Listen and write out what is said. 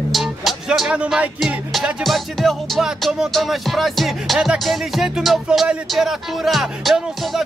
Joga no mic, Jade vai te derrubar, tô montando as frases. É daquele jeito, meu flow é literatura. Eu não sou da